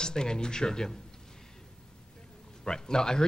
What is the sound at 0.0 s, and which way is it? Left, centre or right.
Speech, left.